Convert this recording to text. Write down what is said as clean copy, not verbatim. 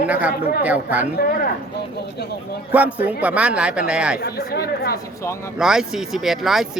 นะครับ ลูกแก้วขวัญ ความสูงประมาณหลายปันไดไอ้ 41 42ครับ 141